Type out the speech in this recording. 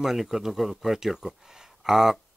Маленькую однокомнатную квартирку. А